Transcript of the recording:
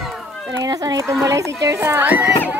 Sanay na sanay tumulay si Chair sa ano.